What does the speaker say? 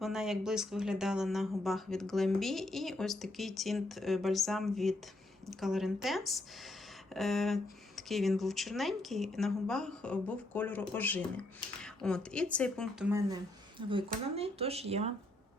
Вона як блиск виглядала на губах від Glambee. І ось такий тінт бальзам від Color Intense. Такий він був чорненький, на губах був кольору ожини. От, і цей пункт у мене виконаний, тож я